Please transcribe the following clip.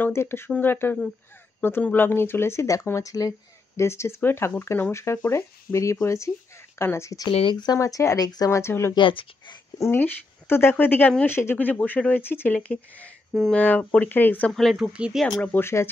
মধ্যে একটা সুন্দর একটা নতুন ব্লগ নিয়ে চলে এসেছি। দেখো আমার ছেলে ড্রেস ট্রেস পরে ঠাকুরকে নমস্কার করে বেরিয়ে পড়েছি, কারণ আজকে ছেলের এক্সাম আছে। আর এক্সাম আছে হলো গিয়ে আজকে ইংলিশ। তো দেখো এদিকে আমিও সেজে গুজে বসে রয়েছি, ছেলেকে পরীক্ষার এক্সাম হলে ঢুকিয়ে দিয়ে আমরা বসে আছি।